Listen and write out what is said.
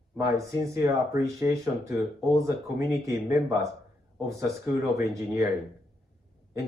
My sincere appreciation to all the community members of the School of Engineering. And